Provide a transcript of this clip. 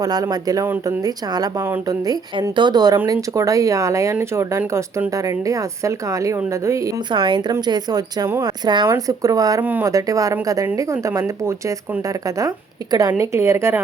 పొలాల మధ్యలో ఉంటుంది. చాలా బాగుంటుంది. ఎంతో దూరం నుంచి కూడా ఈ ఆలయాన్ని చూడడానికి వస్తుంటారండి. అస్సలు ఖాళీ ఉండదు. సాయంత్రం చేసి వచ్చాము. శ్రావణ శుక్రవారం మొదటి వారం కదండి, కొంతమంది పూజ చేసుకుంటారు కదా. ఇక్కడ అన్ని క్లియర్ గా.